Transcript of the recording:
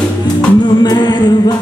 No matter what.